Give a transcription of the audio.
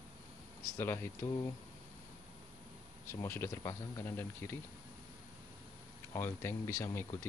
Setelah itu semua sudah terpasang kanan dan kiri. Oil tank bisa mengikuti.